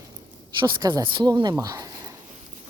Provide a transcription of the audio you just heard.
Що сказати, слов нема.